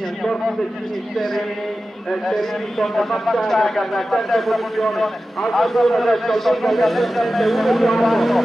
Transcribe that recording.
Ancora Beccini, Serini con Massaga per la terza posizione, Alta adesso allunga leggermente 1-4.